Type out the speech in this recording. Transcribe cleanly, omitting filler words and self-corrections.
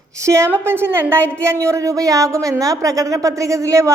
ക്ഷേമ പെൻഷൻ 2500 രൂപയാകുമെന്ന പ്രകടന പത്രികയിലെ.